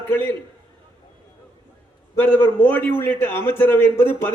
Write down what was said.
நாட்களில் பிரதமர் மோடி உள்ளிட்ட அமைச்சரவை என்பது.